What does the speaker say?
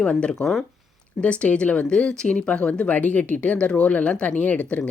வந்திருக்கும். இந்த ஸ்டேஜில் வந்து சீனிப்பாகை வந்து வடிகட்டிட்டு அந்த ரோலெல்லாம் தனியாக எடுத்துருங்க.